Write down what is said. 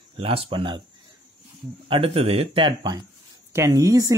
Loss பண்ணாது. அடுத்தது third point, can easily.